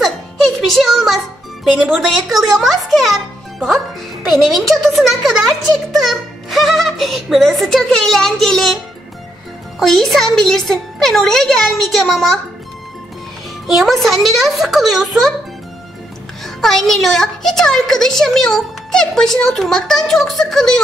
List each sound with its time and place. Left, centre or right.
0.7 s music: centre
2.0 s a woman's voice: centre
9.8 s a woman's voice: centre
13.7 s a woman's voice: centre
16.4 s a woman's voice: centre